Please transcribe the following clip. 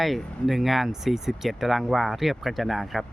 1 งาน 47 ตารางวาเรียบกาญจนาครับ